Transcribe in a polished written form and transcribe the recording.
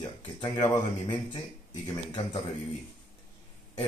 Que están grabados en mi mente y que me encanta revivir.